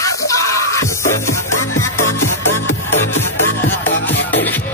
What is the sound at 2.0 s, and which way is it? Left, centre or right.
Music, left.